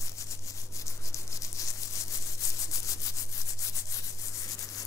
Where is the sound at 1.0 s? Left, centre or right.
Left.